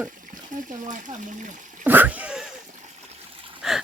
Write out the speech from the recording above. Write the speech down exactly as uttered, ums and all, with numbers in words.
น่าจะลอยข้ามมันเนี่ย